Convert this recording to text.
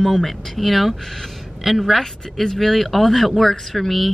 Moment, you know? And rest is really all that works for me.